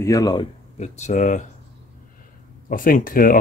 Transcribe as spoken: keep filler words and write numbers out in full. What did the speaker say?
Yellow, but uh, I think uh,